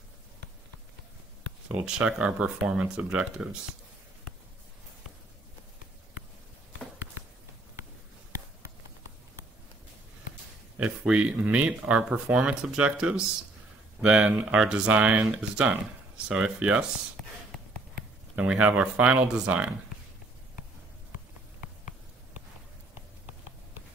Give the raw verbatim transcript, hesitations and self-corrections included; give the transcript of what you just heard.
So we'll check our performance objectives. If we meet our performance objectives, then our design is done. So if yes, then we have our final design.